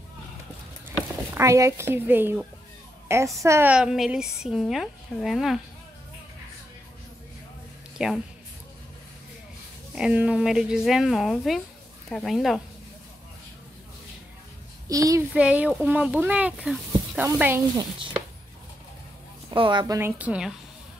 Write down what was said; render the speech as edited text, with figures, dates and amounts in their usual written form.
Aí aqui veio essa melicinha, tá vendo? Aqui, ó. É número 19, tá vendo, ó? E veio uma boneca também, gente. Ó, a bonequinha.